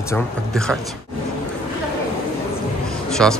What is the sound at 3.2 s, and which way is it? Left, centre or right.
Speech, centre.